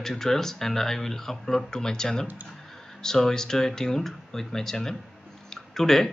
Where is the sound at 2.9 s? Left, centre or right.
Centre.